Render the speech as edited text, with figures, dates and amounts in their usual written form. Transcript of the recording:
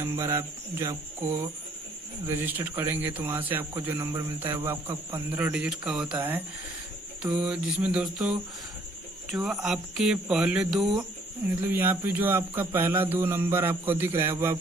Number आप जो आपको रजिस्टर्ड करेंगे तो वहाँ से आपको जो नंबर मिलता है वो आपका 15 डिजिट का होता है। तो जिसमें दोस्तों जो आपके पहले दो, मतलब यहाँ पे जो आपका पहला दो नंबर आपको दिख रहा है वो।